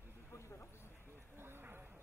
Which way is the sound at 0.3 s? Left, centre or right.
Left.